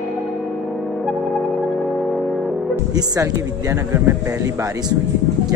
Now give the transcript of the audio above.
इस साल की विद्यानगर में पहली बारिश हुई है। क्या?